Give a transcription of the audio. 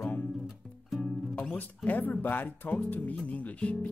Almost everybody talks to me in English.